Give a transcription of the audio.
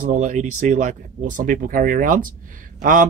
EDC like what some people carry around.